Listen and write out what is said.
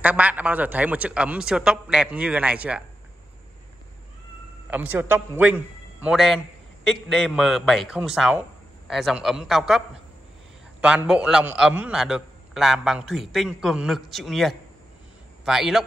Các bạn đã bao giờ thấy một chiếc ấm siêu tốc đẹp như thế này chưa ạ? Ấm siêu tốc Wing model XDM706, dòng ấm cao cấp. Toàn bộ lòng ấm là được làm bằng thủy tinh cường lực chịu nhiệt và inox.